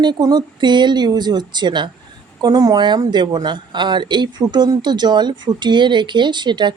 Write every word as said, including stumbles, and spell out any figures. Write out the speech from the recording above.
কোনো তেল ইউজ হচ্ছে না, কোনো ময়াম দেব না। আর এই ফুটন্ত জল ফুটিয়ে রেখে সেটা।